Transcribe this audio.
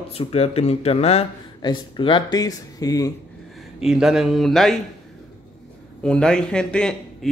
Suscríbete a mi canal, es gratis y dale un like, gente.